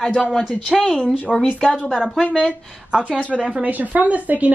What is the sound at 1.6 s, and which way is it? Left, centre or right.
Speech, left.